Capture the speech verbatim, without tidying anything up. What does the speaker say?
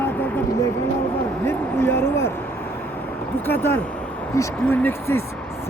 Orada bir levhalar var, ne bir uyarı var. Bu kadar iş güvenliksiz.